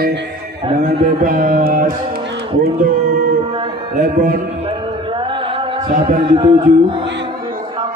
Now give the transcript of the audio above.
Tendangan bebas untuk Lebon. Siapa yang dituju?